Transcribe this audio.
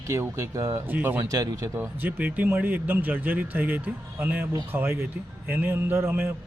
કે એવું કંઈક ઉપર વંચાઈ રહ્યું છે તો? જે પેટી મળી એકદમ જર્જરિત થઈ ગઈ હતી અને બહુ ખવાઈ ગઈ હતી. એની અંદર અમે